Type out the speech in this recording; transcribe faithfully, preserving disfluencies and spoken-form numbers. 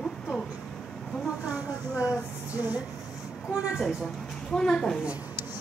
もっとこの感覚が必要ね。こうなっちゃうでしょ。こうなったらね。